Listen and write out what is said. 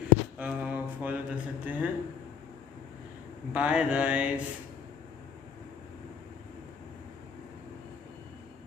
Follow कर सकते हैं। Bye guys.